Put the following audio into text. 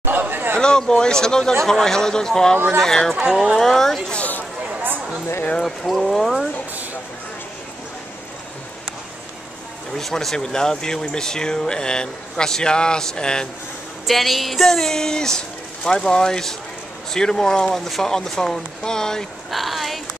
Hello, boys. Hello, Don Corey. Hello, Don Qua. We're in the airport. In the airport. And we just want to say we love you, we miss you, and gracias, and Denny's. Denny's. Bye, boys. See you tomorrow on the phone. Bye. Bye.